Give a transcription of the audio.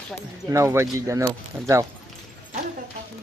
9 વાગી ગયા, 9. જાઓ.